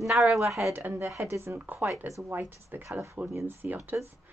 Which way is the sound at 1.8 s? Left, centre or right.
Right.